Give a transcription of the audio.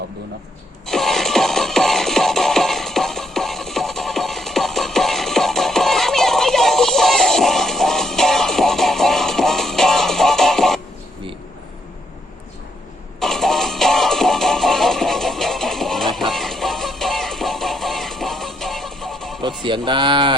อบดูเนาะ นี่ นะครับ ลดเสียงได้